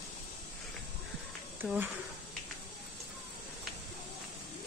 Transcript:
तो।